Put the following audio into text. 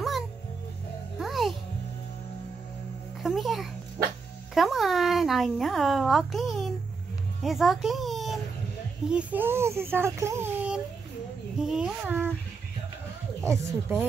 Come on. Hi. Come here. Come on. I know. All clean. It's all clean. Yes, it's all clean. Yeah. Yes, sweet baby.